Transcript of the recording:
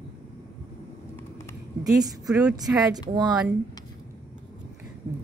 This fruit has one.